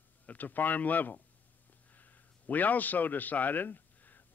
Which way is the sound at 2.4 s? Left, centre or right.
Left.